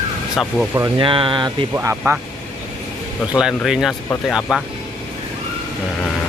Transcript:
Subwoofernya tipe apa, terus line-nya seperti apa. Nah,